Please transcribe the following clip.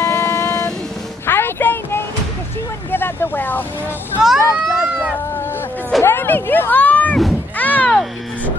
I would say Navy because she wouldn't give up the well. Navy, you are out.